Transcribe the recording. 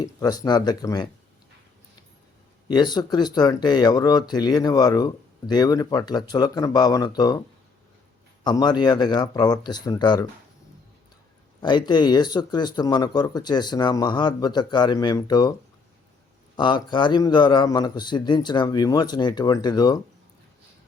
ప్రశ్నార్థకమే. యేసుక్రీస్తు అంటే ఎవరో తెలియని వారు దేవుని పట్ల చులకన భావనతో అమర్యాదగా ప్రవర్తిస్తుంటారు. అయితే యేసుక్రీస్తు మన కొరకు చేసిన మహాద్భుత కార్యమేమిటో, ఆ కార్యం ద్వారా మనకు సిద్ధించిన విమోచన ఎటువంటిదో.